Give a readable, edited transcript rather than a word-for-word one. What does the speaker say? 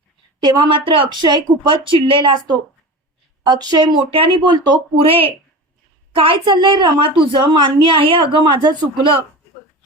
तेव्हा मात्र अक्षय खूपच चिडलेला असतो. अक्षय मोठ्याने बोलतो, पुरे, काय चाललंय रमा तुझं? मान्य आहे अगं, माझं चुकलं.